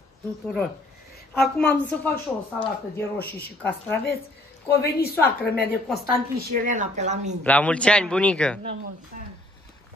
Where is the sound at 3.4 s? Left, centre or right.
Centre.